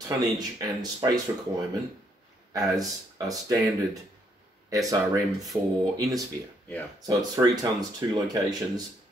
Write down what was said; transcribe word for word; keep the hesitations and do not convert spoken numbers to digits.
Tonnage and space requirement as a standard S R M for Inner Sphere. Yeah. So it's three tons, two locations.